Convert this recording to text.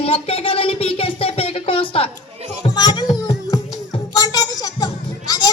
మొక్కే కదని పీకేస్తే పీక కోస్తా. ఒక మాట నువ్వంటే అది శబ్దం. అదే.